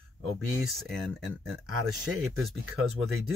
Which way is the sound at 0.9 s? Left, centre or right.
Centre.